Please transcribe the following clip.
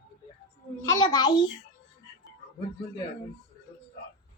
Hello guys.